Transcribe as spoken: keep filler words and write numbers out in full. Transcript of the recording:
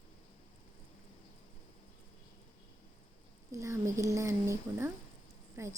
ఇలా మిగిలిన అన్నీ కూడా ఫ్రై.